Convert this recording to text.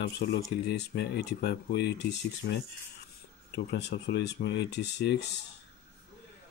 आप सब लोग के लिए इसमें 85 को 86 में। तो फ्रेंड्स आप सब लोग इसमें 86।